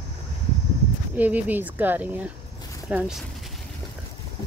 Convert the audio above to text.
ये भी बीज का रही हैं फ्रेंड्स।